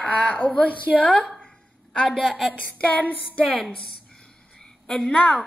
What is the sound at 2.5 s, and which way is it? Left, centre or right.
Female singing, left.